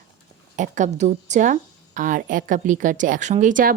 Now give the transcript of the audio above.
এক কাপ দুধ চা আর এক কাপ লিকার চা একসঙ্গেই চা।